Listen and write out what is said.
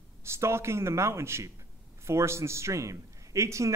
Stalking the Mountain Sheep, Forest and Stream.